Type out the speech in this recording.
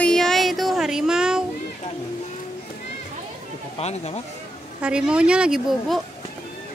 Iya, itu harimau. Apaan apa? Harimaunya lagi bobo.